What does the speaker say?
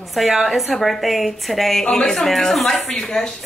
So y'all, it's her birthday today. Oh, make some light for you guys.